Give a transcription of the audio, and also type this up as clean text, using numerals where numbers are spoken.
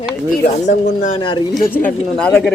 నువ్వు ఇప్పుడు అందంగా ఉన్నా అని ఆ రీల్స్ వచ్చినట్టు నువ్వు నా దగ్గర.